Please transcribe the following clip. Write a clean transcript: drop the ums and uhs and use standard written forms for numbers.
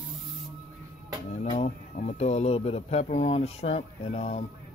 You know, I'm gonna throw a little bit of pepper on the shrimp and